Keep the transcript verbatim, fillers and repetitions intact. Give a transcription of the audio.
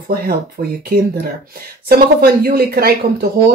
Voor help voor je kinderen. Sommige van jullie krijgen om te horen.